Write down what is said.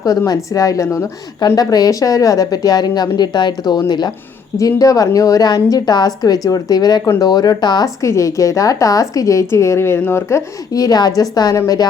അത് മനസ്സിലായില്ലെന്ന് തോന്നുന്നു. കണ്ട പ്രേക്ഷകരും അതേപ്പറ്റി ആരും കമന്റ് ഇട്ടായിട്ട് തോന്നുന്നില്ല. ജിൻഡോ പറഞ്ഞു ഒരു 5 ടാസ്ക് വെച്ച് കൊടുത്ത് ഇവരെ കൊണ്ട് ഓരോ ടാസ്ക് ജയിക്കുക. ഇത് ആ ടാസ്ക് ജയിച്ച് കയറി വരുന്നവർക്ക് ഈ രാജസ്ഥാനം.